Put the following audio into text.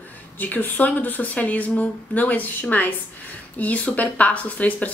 De que o sonho do socialismo não existe mais. E isso perpassa os três personagens.